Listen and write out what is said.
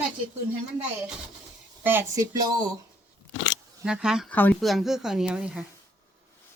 แม่สิขึ้นให้มันได้80 โล นะคะข้าวเปลืองคือข้าวเหนียวนี่ค่ะ